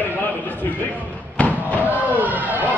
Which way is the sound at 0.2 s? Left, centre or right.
Left.